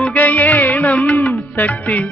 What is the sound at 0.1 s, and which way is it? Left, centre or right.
Music, left.